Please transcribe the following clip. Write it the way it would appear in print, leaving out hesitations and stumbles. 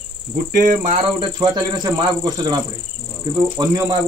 ଗୋଟେ ମାର ଗୋଟେ ଛୁଆ ଚାଲିଲେ ସେ ମାଆକୁ କଷ୍ଟ ଜଣାପଡ଼େ, କିନ୍ତୁ ଅନ୍ୟ ମା।